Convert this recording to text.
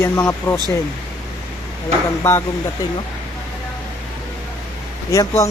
Yan mga frozen. Talagang bagong dating, oh. Iyan po ang